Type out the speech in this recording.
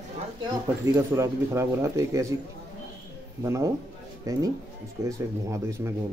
ये पथरी का सुराख भी ख़राब हो रहा है, तो एक ऐसी बनाओ पैनी, उसको ऐसे घुमा दो इसमें गोल।